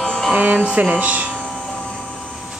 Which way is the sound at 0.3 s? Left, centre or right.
Right.